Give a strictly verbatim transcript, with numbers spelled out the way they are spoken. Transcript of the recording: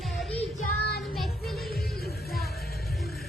मेरी जान महफिल।